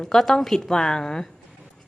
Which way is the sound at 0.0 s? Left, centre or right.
Centre.